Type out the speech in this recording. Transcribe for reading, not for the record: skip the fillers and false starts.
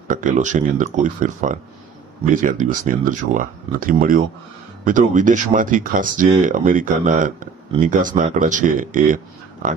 ટકેલો છે. એની અંદર કોઈ ફેરફાર 2-4 દિવસની અંદર જોવા નથી મળ્યો. મિત્રો, વિદેશમાંથી ખાસ જે અમેરિકાના નિકાસના આંકડા છે એ 8.